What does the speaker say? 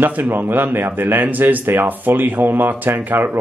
Nothing wrong with them. They have their lenses. They are fully hallmark 10 karat.